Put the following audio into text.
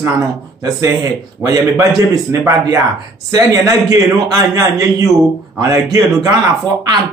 No sɛ wɔyɛ me ba James ne ba deɛ a, sɛneɛ na gay no anyɛ yie o, ana gay no Ghanafoɔ.